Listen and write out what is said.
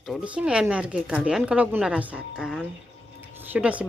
Tuh, di sini energi kalian kalau Bunda rasakan sudah.